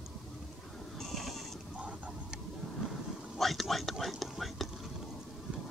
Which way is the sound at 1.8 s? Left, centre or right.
Centre.